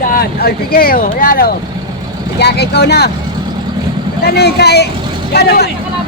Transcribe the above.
Oh, sige, oh. Yan, oh. Kaya ikaw na. Dali ka, eh. Ano?